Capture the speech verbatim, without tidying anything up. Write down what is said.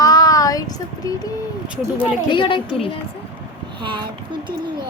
It's so pretty. ছোট বলে কি এটা পুটুলি? হ্যাঁ, পুতুলি।